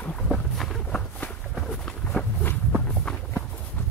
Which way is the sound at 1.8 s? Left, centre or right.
Centre.